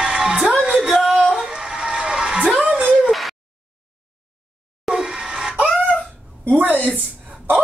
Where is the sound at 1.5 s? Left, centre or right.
Centre.